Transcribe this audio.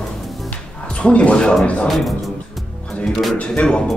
손이 먼저 갑니다. 손이 먼저. 과연 이거를 제대로 한번.